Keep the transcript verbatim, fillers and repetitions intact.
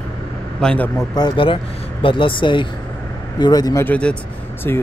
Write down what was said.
Lined up more better. But let's say you already measured it, so you.